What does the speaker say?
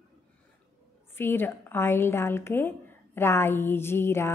फिर ऑयल डाल के राई, जीरा।